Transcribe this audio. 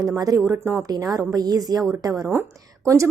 இந்த மாதிரி உருட்டணும் அப்படின்னா ரொம்ப ஈஸியாக உருட்ட வரும். கொஞ்சம்.